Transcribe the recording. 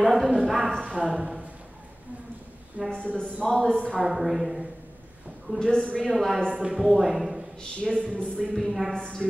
Up in the bathtub next to the smallest carburetor, who just realized the boy she has been sleeping next to.